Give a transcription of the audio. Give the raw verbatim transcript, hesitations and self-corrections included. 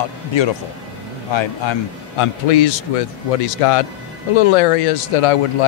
Beautiful. I, I'm, I'm pleased with what he's got. A little areas that I would like.